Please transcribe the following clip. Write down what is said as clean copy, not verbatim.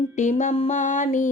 ఇంటిమమ్మా.